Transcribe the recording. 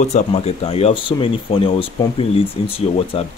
WhatsApp marketer and you have so many funnels pumping leads into your WhatsApp.